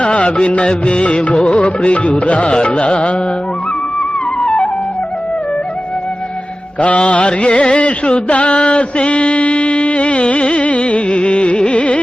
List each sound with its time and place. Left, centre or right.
0.0 s music: left
4.4 s music: left
6.7 s music: left